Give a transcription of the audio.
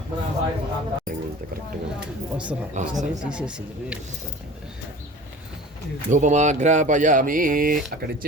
కరెక్ట్గా. వస్తున్నా సరే, తీసేసి. ధూపమాఘ్రాపయామి. అక్కడిచ్చి.